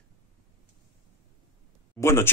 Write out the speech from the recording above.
Bueno,